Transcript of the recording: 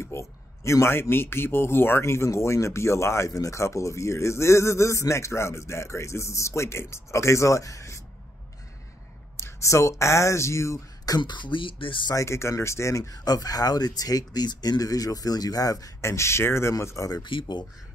You might meet people who aren't even going to be alive in a couple of years. This next round is that crazy. This is Squid Games. Okay, so as you complete this psychic understanding of how to take these individual feelings you have and share them with other people,